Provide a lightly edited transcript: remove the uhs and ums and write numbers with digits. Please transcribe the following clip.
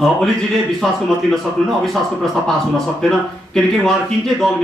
ओलीजीले विश्वासको मत लिन सक्नुहुन्न, अविश्वासको प्रस्ताव पास हुन सक्दैन, किनकि उहाँहरू तिनटै दल।